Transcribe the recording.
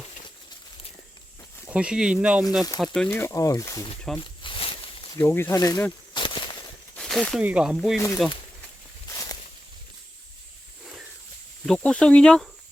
거시기 있나 없나 봤더니 아이고 참, 여기 산에는 꽃송이가 안 보입니다. 너 꽃송이냐?